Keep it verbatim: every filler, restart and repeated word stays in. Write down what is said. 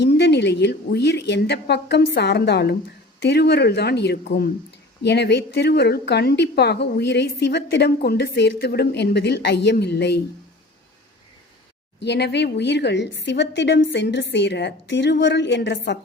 இந்த நிலையில் உயிர் எந்தப் பக்கம் சார்ந்தாலும் திருவருள்தான் இருக்கும். எனவே திருவருள் கண்டிப்பாக உயிரை சிவத்திடம் கொண்டு சேர்த்துவிடும் என்பதில் ஐயமில்லை. எனவே உயிர்கள் சிவத்திடம் சென்று சேர திருவருள் என்ற.